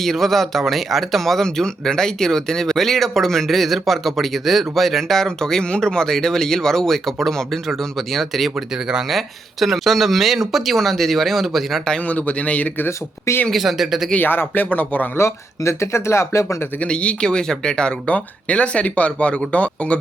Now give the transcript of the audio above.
20வது தவணை அடுத்த மாதம் ஜூன் 2025 வெளியிடப்படும் என்று எதிர்பார்க்கப்படுகிறது. ரூபாய் 2000 தொகை 3 மாத இடைவெளியில் வரவு வைக்கப்படும் அப்படின்னு சொல்லிட்டு வந்து பார்த்தீங்கன்னா தெரியப்படுத்தியிருக்கிறாங்க. ஸோ இந்த மே 31ஆம் தேதி வரையும் வந்து பார்த்தீங்கன்னா டைம் வந்து பார்த்தீங்கன்னா இருக்குது. ஸோ பிஎம் கிசான் திட்டத்துக்கு யார் அப்ளை பண்ண போகிறாங்களோ, இந்த திட்டத்தில் அப்ளை பண்ணுறதுக்கு இந்த இகேஒய்சி அப்டேட்டாக இருக்கட்டும், நில சரிபார்ப்பாக இருக்கட்டும், உங்கள்